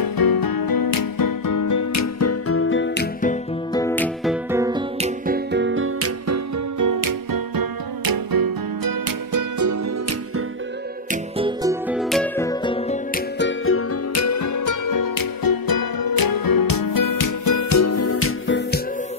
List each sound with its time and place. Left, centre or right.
0.0 s music: left; by 3.8 s centre
3.8 s music: centre; by 9.8 s right
11.3 s music: centre
13.1 s music: left